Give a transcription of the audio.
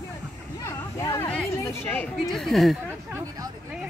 Yeah, we in the shade. We just didn't bother bring it out again.